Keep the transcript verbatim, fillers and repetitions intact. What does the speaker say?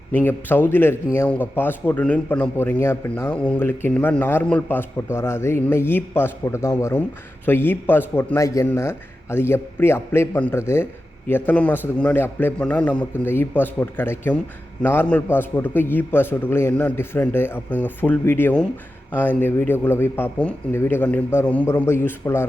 நீங்கள் சவுதியில் இருக்கீங்க, உங்கள் பாஸ்போர்ட் ரினியூ பண்ண போகிறீங்க அப்படின்னா உங்களுக்கு இனிமேல் நார்மல் பாஸ்போர்ட் வராது, இனிமேல் இ பாஸ்போர்ட்டு தான் வரும். ஸோ இ பாஸ்போர்ட்னால் என்ன, அது எப்படி அப்ளை பண்ணுறது, எத்தனை மாதத்துக்கு முன்னாடி அப்ளை பண்ணால் நமக்கு இந்த இ பாஸ்போர்ட் கிடைக்கும், நார்மல் பாஸ்போர்ட்டுக்கும் இ பாஸ்போர்ட்டுக்கும் என்ன டிஃப்ரெண்ட்டு அப்படிங்கிற ஃபுல் வீடியோவும் இந்த வீடியோக்குள்ளே போய் பார்ப்போம். இந்த வீடியோ கண்டிப்பாக ரொம்ப ரொம்ப யூஸ்ஃபுல்லாக.